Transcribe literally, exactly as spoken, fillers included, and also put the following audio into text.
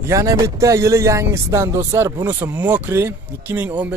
Yana bitta yili yangisidan, do'stlar, bunisi мокрый, ikki ming o'n besh.